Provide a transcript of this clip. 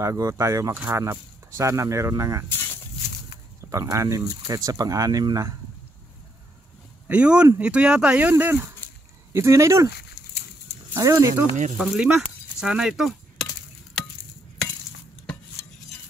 Bago tayo makahanap. Sana meron na nga. Sa pang-anim, kahit sa pang-anim na. Ayun, ito yata, ayun din. Ito yun, idol. Ayun, ito, pang-lima. Sana ito.